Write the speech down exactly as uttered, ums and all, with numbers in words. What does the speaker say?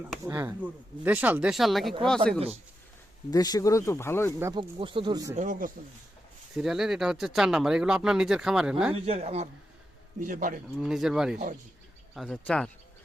হ্যাঁ, দেশাল, দেশাল নাকি ক্রস এগুলো? দেশি গরু তো ভালো ব্যাপক গোস্ত ধরছে। সিরিয়ালের এটা হচ্ছে চার নাম্বার। এগুলো আপনার নিজের খামারের না? নিজের, আমার নিজের বাড়ির। নিজের বাড়ির। আচ্ছা, চার।